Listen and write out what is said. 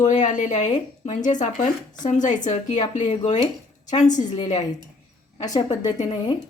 गोळे आलेले आहे, म्हणजेच आपण समजायचं की आपले हे गोळे छान शिजलेले आहेत. अशा पद्धतीने हे.